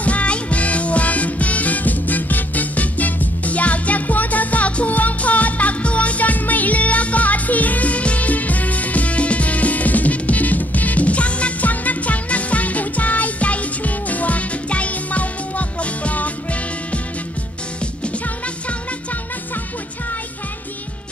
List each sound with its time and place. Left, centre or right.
0.0 s music: left